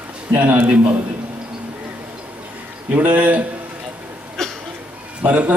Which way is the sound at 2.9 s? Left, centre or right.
Right.